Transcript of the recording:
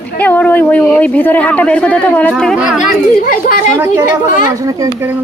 এ ওর ওই ওই ওই ভিতরে হাতটা বের করে দে তো গলার থেকে। দুই ভাই ধরে, দুই ভাই ধর।